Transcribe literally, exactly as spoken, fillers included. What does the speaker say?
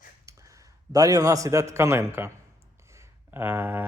Далі у нас йде тканинка. Е,